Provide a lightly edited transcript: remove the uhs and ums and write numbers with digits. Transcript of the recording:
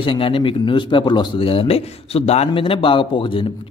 కానీ మీకు న్యూస్ పేపర్లో వస్తుంది కదండి. సో దాని మీదనే బాగా ఫోకస్ చేయండి.